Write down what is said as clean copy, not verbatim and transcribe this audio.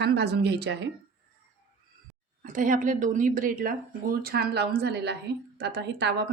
छान भाजून घ्यायचे आहे. आता हे आपल्या दोन्ही ब्रेडला गूळ छान लावून झालेला आहे. तर आता हे तावा.